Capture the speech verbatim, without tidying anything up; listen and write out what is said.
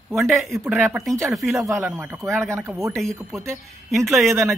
అంటే ఇప్పుడు రేపటి నుంచి వాళ్ళు ఫీల్ అవ్వాలన్నమాట. ఒకవేళ కనుక ఓటు వేయకపోతే ఇంట్లో ఏదైనా.